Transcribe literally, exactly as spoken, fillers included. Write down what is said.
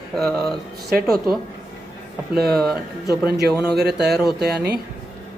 Set होतो आपलं, जोपर्यंत जेवण वगैरे तयार होतं आहे आणि.